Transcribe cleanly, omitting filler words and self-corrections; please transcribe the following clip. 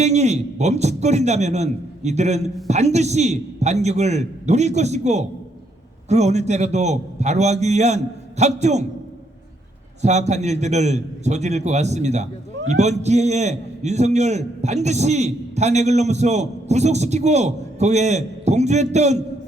이 멈칫거린다면은 이들은 반드시 반격을 노릴 것이고 그 어느 때라도 바로하기 위한 각종 사악한 일들을 저지를 것 같습니다. 이번 기회에 윤석열 반드시 탄핵을 넘어서 구속시키고 그에 동조했던